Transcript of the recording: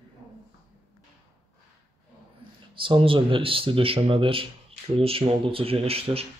Sanuzeldə isti döşəmədir. Gördüyünüz kimi olduqca genişdir.